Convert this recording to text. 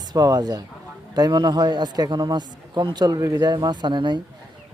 পাওয়া যায়। তাই মনে হয় আজকে এখনো মাছ কম চলবে বিধায় মাছ আনে নাই।